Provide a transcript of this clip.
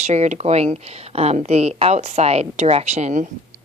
Sure you're going the outside direction.